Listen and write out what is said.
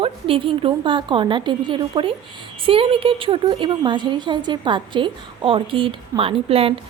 Living room বা corner টেবিলের উপরে সিরামিকের ছোট এবং মাঝারি সাইজের পাত্রে orchid, money plant.